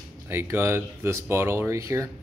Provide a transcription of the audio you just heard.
I got this bottle right here.